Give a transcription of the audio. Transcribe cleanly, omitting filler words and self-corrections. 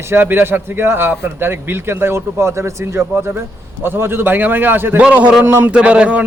বিরাসার থেকে আপনার direct বিলকান্দায় auto পাওয়া যাবে, সিনজিও পাওয়া যাবে, অথবা যদি ভাঙ্গা ভাঙ্গা আসে বড় হরণ নামতে পারে।